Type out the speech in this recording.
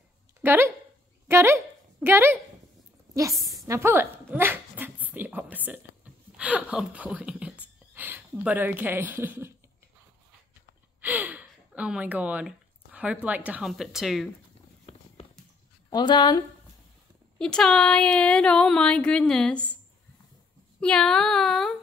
Got it? Got it? Got it? Yes. Now pull it. That's the opposite of pulling it. But okay. Oh my god. Hope like to hump it too. All done. You're tired. Oh my goodness. Yeah.